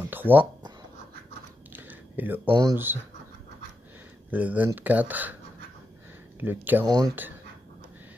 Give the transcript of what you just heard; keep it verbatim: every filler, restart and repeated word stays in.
trois et le onze, le vingt-quatre, le quarante.